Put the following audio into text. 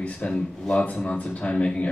We spend lots and lots of time making.